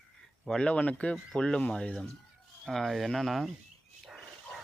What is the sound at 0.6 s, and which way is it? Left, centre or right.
Speech, left.